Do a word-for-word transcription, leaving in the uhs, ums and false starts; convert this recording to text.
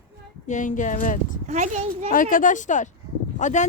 Yenge evet. Hadi en güzel. Arkadaşlar Aden.